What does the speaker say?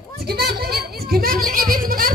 Tgem-aɣ lɛib i temɣart.